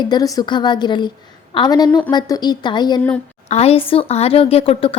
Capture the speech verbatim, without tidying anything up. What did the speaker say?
ಇದ್ದರೂ ಸುಖವಾಗಿರಲಿ. ಅವನನ್ನು ಮತ್ತು ಈ ತಾಯಿಯನ್ನು ಆಯಸ್ಸು ಆರೋಗ್ಯ ಕೊಟ್ಟು.